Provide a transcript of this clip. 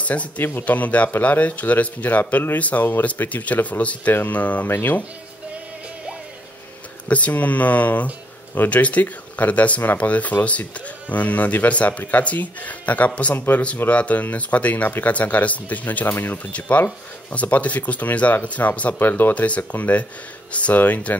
Sensitive, butonul de apelare, cel de respingere a apelului sau respectiv cele folosite în meniu. Găsim un joystick care de asemenea poate fi folosit în diverse aplicații. Dacă apăsăm pe el o singură dată, ne scoate din aplicația în care suntem și noi la meniul principal. Însă poate fi customizat dacă ținem apăsat pe el 2-3 secunde să intre.